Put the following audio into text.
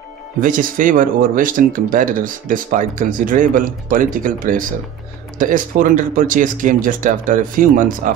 which is favored over Western competitors despite considerable political pressure. The S-400 purchase came just after a few months.